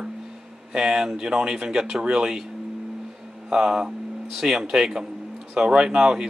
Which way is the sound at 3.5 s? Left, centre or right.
Centre.